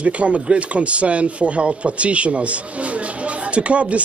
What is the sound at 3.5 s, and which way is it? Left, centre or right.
Speech, right.